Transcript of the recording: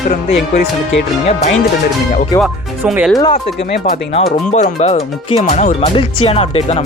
பேர் வந்து என்கொயரிஸ் வந்து கேட்டிருந்தீங்க, பயந்துட்டு வந்துருந்தீங்க. ஓகேவா? ஸோ உங்கள் எல்லாத்துக்குமே பார்த்தீங்கன்னா ரொம்ப ரொம்ப முக்கியமான ஒரு மகிழ்ச்சியான அப்டேட் தான் நம்ம.